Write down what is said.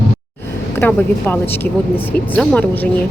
Крабові палички "Водний світ" заморожені.